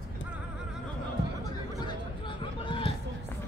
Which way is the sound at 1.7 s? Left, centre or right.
Centre.